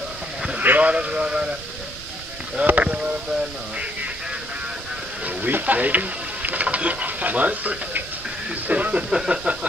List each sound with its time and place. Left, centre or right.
0.6 s speech: right
2.6 s speech: right
5.2 s speech: right
9.1 s a sound: centre